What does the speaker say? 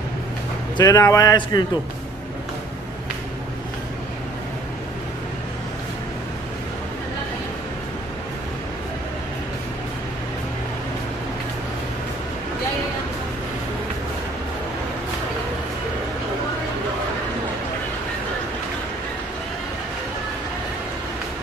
So you now buy ice cream too?